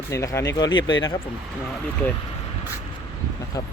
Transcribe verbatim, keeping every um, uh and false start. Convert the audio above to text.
ในราคานี้ก็รีบเลยนะครับผมนะฮะรีบเลย นะครับ